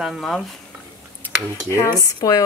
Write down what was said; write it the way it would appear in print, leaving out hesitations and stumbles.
Done, love. Thank you. How spoiled.